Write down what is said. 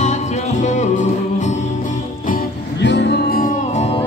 मात्र हो। यो।